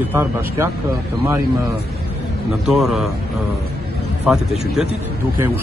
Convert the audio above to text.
Kryetar bashkiak të marrim në dorë fatet e qytetit, duke.